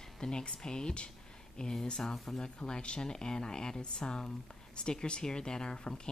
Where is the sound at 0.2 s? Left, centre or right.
Left.